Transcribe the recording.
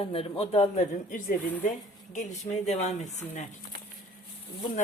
O dalların üzerinde gelişmeye devam etsinler. Bunlar.